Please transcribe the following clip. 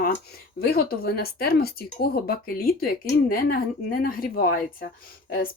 Виготовлена з термостійкого бакеліту, який не нагрівається. З